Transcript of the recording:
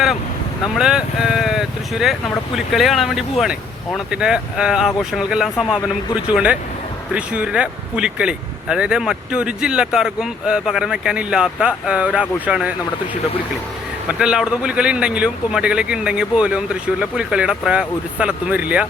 നമ്മൾ തൃശ്ശൂര് നമ്മുടെ പുലിക്കളി കാണാൻ വേണ്ടി പോവാണ്. ഓണത്തിന്റെ ആഘോഷങ്ങൾക്കെല്ലാം സമാപനം കുറിച്ചുകൊണ്ട് തൃശ്ശൂരിലെ പുലിക്കളി, അതായത് മറ്റൊരു ജില്ലക്കാർക്കും പകരം വയ്ക്കാനില്ലാത്ത ഒരാഘോഷമാണ് നമ്മുടെ തൃശ്ശൂരിലെ പുലിക്കളി. മറ്റെല്ലായിടത്തും പുലിക്കളി ഉണ്ടെങ്കിലും കുമ്മാട്ടിക്കളിയൊക്കെ ഉണ്ടെങ്കിൽ പോലും തൃശ്ശൂരിലെ പുലിക്കളിയുടെ അത്ര ഒരു സ്ഥലത്തും വരില്ല.